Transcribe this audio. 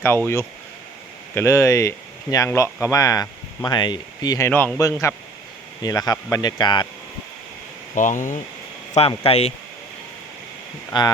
เก่าอยู่ ก็เลยย่างเลาะเข้ามา มาให้พี่ให้น้องเบิ่งครับ นี่แหละครับบรรยากาศ ของฟาร์มไก่